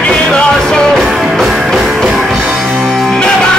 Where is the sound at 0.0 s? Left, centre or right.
Centre.